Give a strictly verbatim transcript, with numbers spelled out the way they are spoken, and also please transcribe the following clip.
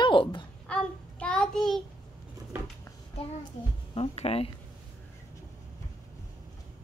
Build? Um, Daddy. Daddy. Okay.